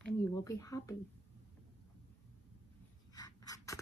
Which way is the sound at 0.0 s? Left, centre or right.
Centre.